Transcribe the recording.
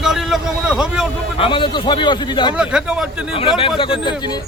গাড়ির লোক আমাদের সবই অসুবিধা। আমাদের তো সবই অসুবিধা। আমরা খেতে পারছি না, জল আমরা ব্যবসা করতে পারছি না। পারছি না।